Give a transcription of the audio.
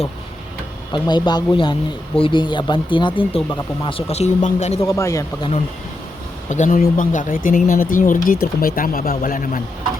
Pag may bago niyan, pwedeng iabante natin to, baka pumasok kasi yung bangga nito, kabayan, pag ganun. Pag ganun yung bangga, kaya tinignan natin yung radiator kung may tama ba, wala naman.